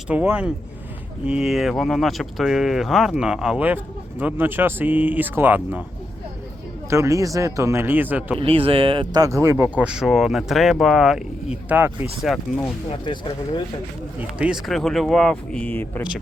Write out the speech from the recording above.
Налаштувань, і воно начебто і гарно, але водночас і складно. То лізе, то не лізе, то лізе так глибоко, що не треба, і так, і сяк. Ну, А тиск регулюєте? І тиск регулював, і.